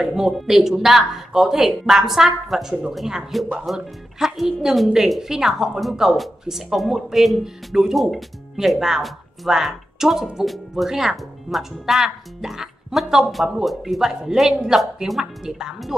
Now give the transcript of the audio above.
71 để chúng ta có thể bám sát và chuyển đổi khách hàng hiệu quả hơn. Hãy đừng để khi nào họ có nhu cầu thì sẽ có một bên đối thủ nhảy vào và chốt dịch vụ với khách hàng mà chúng ta đã mất công bám đuổi. Vì vậy phải lên lập kế hoạch để bám đuổi.